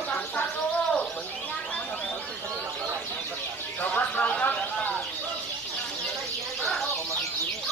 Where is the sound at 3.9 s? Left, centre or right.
Centre.